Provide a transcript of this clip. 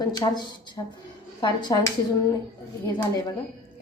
पण छान छान फार छान शिजून हे झालं आहे बघा.